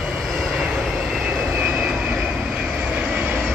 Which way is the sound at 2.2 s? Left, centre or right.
Centre.